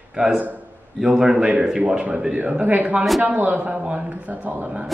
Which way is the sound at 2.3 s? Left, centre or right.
Right.